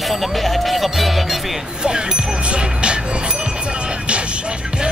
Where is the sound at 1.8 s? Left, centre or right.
Right.